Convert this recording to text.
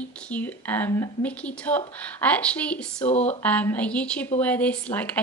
EQM Mickey top. I actually saw a YouTuber wear this like